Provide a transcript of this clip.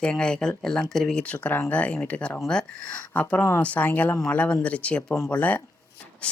தேங்காய்கள் எல்லாம் திருவிக்கிட்டு இருக்கிறாங்க என் வீட்டுக்காரவங்க. அப்புறம் சாயங்காலம் மழை வந்துருச்சு எப்பவும் போல்.